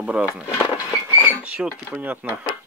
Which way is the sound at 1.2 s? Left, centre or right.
Centre.